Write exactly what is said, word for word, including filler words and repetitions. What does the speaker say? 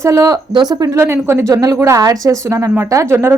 దోశలో దోశ పిండిలో నేను కొన్ని జొన్నలు కూడా యాడ్ చేస్తున్నాను అనమాట. జొన్న.